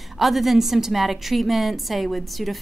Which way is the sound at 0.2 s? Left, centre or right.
Centre.